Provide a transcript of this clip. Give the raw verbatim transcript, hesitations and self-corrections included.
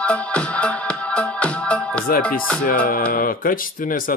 Запись э, качественная.